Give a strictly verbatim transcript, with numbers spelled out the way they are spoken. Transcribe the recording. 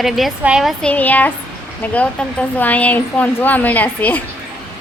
બેસવા આવ્યા છે વ્યાસ ને ગૌતમ તો જો અહીંયા આવીને ફોન જોવા મળ્યા છે.